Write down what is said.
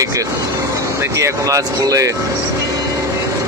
Такі, як у нас були.